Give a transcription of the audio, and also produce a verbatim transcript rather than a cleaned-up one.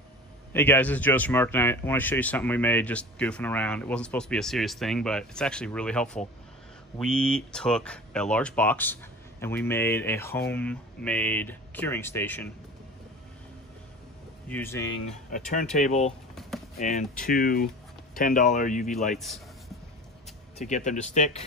Hey guys, this is Joe from Arcanite. I want to show you something we made just goofing around. It wasn't supposed to be a serious thing, but it's actually really helpful. We took a large box and we made a homemade curing station using a turntable and two ten dollar U V lights to get them to stick.